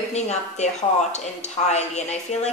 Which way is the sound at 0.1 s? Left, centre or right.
Left.